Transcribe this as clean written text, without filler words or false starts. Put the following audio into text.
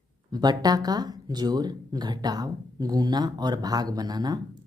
बट्टा का जोड़, घटाव, गुना और भाग बनाना।